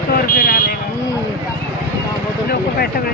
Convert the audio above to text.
चोर बिर आले. लोक काय सगळे.